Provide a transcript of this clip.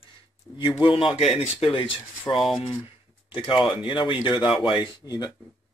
You will not get any spillage from the carton. You know when you do it that way, you know.